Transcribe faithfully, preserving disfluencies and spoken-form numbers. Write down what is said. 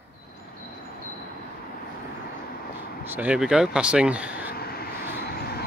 So here we go, passing.